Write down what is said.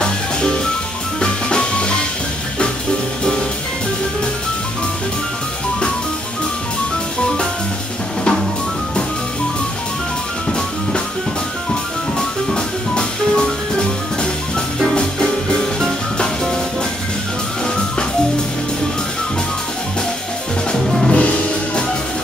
(no speech)